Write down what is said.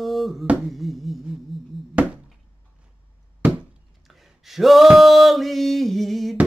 Surely he